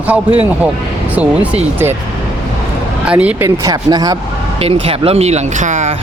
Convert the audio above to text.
เข้าพึ่ง 6047 อันนี้เป็น cab นะครับ เป็น cab แล้วมีหลังคา